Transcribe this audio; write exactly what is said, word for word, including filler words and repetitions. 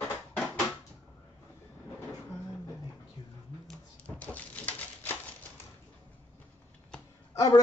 Trying to make you. Upper